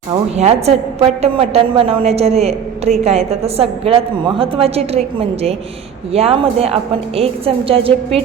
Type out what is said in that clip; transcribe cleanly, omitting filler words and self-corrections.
अहो, ह्या झटपट मटण बनवण्याच्या ट्रिक आहेत. आता सगळ्यात महत्त्वाची ट्रिक म्हणजे यामध्ये आपण 1 चमचा जे पीठ.